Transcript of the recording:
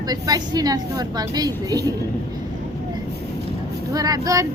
પછી પાછી સીણા ખબર પર બેસી જઈ. ઢોરા દોન.